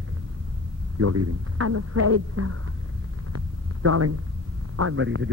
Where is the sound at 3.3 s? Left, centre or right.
Right.